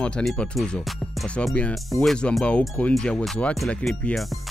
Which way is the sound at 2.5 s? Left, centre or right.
Left.